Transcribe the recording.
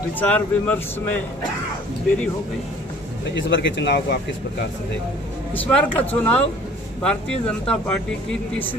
विचार विमर्श में देरी हो गई। तो इस बार के चुनाव को आप किस प्रकार से देख? इस बार का चुनाव भारतीय जनता पार्टी की तीसरी।